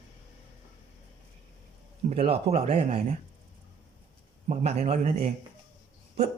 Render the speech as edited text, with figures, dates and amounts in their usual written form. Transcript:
มันจะหลอกพวกเราได้ยังไงเนี่ย มากๆน้อยๆอยู่นั่นเอง ปึ๊บ